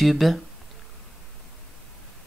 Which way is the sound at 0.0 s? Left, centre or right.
Centre.